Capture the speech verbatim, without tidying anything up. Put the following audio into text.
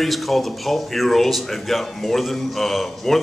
Called the Pulp Heroes. I've got more than uh, more.